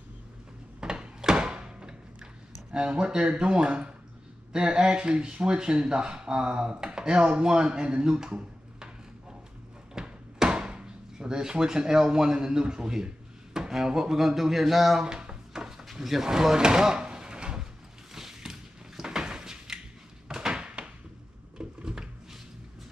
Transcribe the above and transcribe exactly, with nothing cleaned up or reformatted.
And what they're doing, they're actually switching the uh, L one and the neutral. So they're switching L one and the neutral here. And what we're gonna do here now is just plug it up.